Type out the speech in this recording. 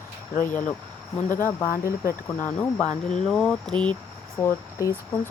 రొయ్యలు. ముందుగా బాండీలు పెట్టుకున్నాను. బాండీల్లో 3-4 టీ స్పూన్స్.